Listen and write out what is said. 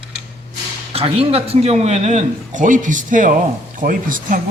각인 같은 경우에는 거의 비슷해요. 거의 비슷하고.